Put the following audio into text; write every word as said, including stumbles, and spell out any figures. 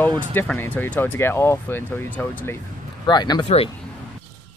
Told differently, until you're told to get off or until you're told to leave. Right, number three.